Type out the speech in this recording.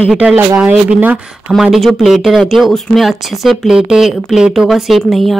Heater लगाए बिना हमारी जो प्लेटें रहती है उसमें अच्छे से प्लेटों का शेप नहीं।